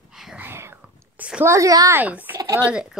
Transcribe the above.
Hello. Just close your eyes. Close it.